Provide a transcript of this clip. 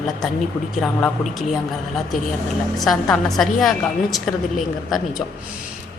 தண்ணி குடிக்கிறாங்களா குடிக்கலையாங்கிறதெல்லாம் தெரியறதில்ல. தன்னை சரியாக கவனிச்சிக்கிறது இல்லைங்கிறது தான் நிஜம்.